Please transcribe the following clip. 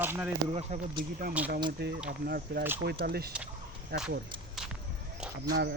আপনার এই দুর্গাসাগর দিঘিটা মোটামুটি আপনার প্রায় 45 একর। আপনার।